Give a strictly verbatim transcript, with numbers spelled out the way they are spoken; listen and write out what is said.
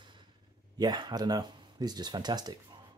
Yeah, I don't know. These are just fantastic.